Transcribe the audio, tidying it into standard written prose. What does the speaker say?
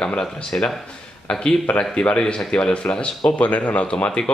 Cámara trasera. Aquí para activar y desactivar el flash o ponerlo en automático.